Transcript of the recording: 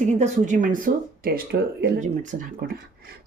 ಗಿಂತ ಸೂಜಿ ಮೆಣಸು ಟೇಸ್ಟು. ಎಲ್ಲ ಮೆಣಸನ್ನು ಹಾಕೋಣ.